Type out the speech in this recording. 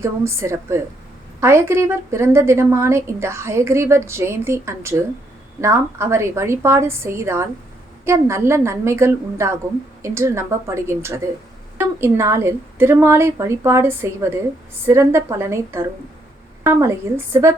மிகவும் சிறப்பு. ஹயக்ரீவர் பிறந்த தினமான இந்த ஹயக்ரீவர் ஜெயந்தி அன்று நாம் அவரை வழிபாடு செய்தால் மிக நல்ல நன்மைகள் உண்டாகும் என்று நம்பப்படுகின்றது. மேலும் இந்நாளில் திருமாலை வழிபாடு செய்வது சிறந்த பலனை தரும். திருவண்ணாமலையில் சிவ.